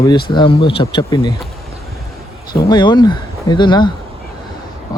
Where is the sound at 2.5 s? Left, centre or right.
Centre.